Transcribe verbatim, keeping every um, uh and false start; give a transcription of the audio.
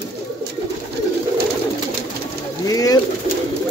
كبير.